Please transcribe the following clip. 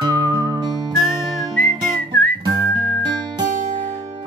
(no speech)